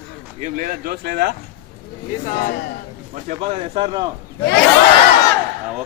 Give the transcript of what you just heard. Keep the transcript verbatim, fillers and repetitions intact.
ఏం లేదా? జోష్ లేదా? మరి చెప్పాలి కదా, ఎస్ఆర్ నో?